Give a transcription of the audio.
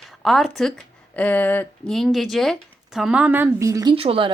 Artık yengece tamamen bilginç olarak.